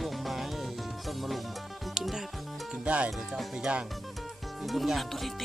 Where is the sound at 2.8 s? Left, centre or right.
Right.